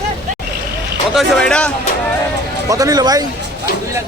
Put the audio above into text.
কত হয়েছে ভাই এটা? কত নিল ভাই?